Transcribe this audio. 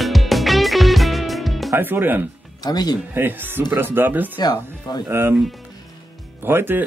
Hi Florian. Hi Michi. Hey, super, dass du da bist. Ja, ich freue mich. Heute